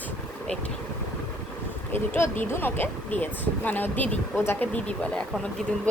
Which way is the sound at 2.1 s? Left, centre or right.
Left.